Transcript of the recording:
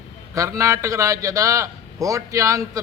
ಕರ್ನಾಟಕ ರಾಜ್ಯದ ಕೋಟ್ಯಾಂತರ.